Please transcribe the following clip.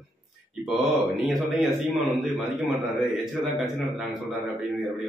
இப்போ நீங்க சொல்றீங்க சீமான் வந்து மதிக்க மாட்டாரு, எச்சில தான் கட்சி நடத்துறாங்க சொல்றாரு அப்படின்னு. அப்படி.